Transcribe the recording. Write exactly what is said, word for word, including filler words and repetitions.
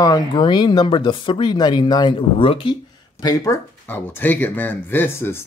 Green, number the three ninety-nine rookie paper. I will take it, man. This is